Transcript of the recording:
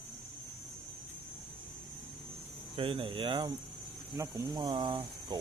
Cây này á, nó cũng cũ.